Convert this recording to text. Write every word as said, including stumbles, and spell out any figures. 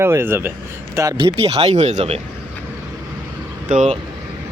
হয়ে যাবে, তার ভিপি হাই হয়ে যাবে। তো।